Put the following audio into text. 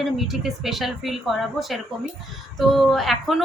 মিঠিকে special feel করাবো সেরকমই। তো এখনও।